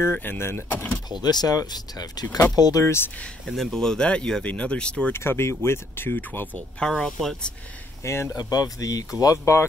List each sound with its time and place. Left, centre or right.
0.1 s speech: left
1.2 s speech: left
2.8 s speech: left
3.4 s speech: centre
5.1 s speech: left
7.1 s speech: centre
8.0 s speech: left
8.4 s speech: left
9.4 s speech: left